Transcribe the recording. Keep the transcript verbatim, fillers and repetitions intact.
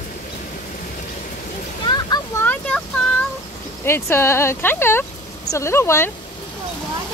Is that a waterfall? It's a kind of. It's a little one.